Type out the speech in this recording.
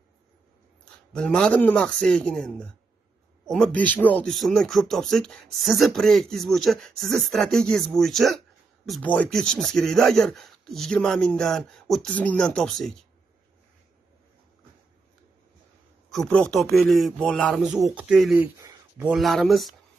Bilmadim nima qilsak ekan endi. Ammo 5600 so'mdan ko'p topsak, sizni proyektingiz bo'yicha, sizni strategiyangiz bo'yicha biz boyib ketishimiz kerakda, agar 20 mingdan, 30 mingdan topsak. Ko'proq topaylik, bolalarimizni o'qitaylik, bolalarimiz.